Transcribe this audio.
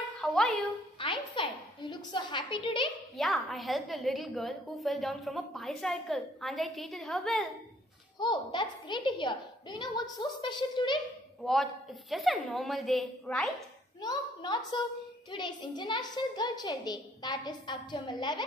How are you? I'm fine. You look so happy today. Yeah, I helped a little girl who fell down from a bicycle and I treated her well. Oh, that's great to hear. Do you know what's so special today? What? It's just a normal day, right? No, not so. Today is International Girl Child Day. That is October 11.